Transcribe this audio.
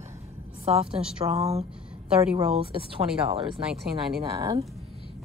Soft and strong, 30 rolls is $20, $19.99.